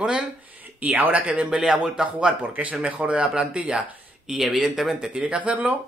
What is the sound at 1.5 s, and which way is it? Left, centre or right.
Speech, centre.